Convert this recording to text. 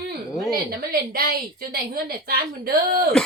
มันเล่นนะมันเล่นได้ จนได้เฮือนได้ซานพุ่นเด้อ